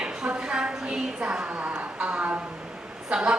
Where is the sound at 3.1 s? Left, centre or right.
Centre.